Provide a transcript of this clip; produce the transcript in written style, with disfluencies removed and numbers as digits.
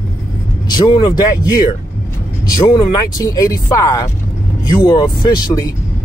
June of that year, June of 1985, you were officially